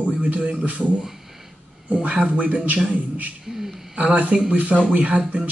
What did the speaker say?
We were doing before, or have we been changed? And I think we felt we had been.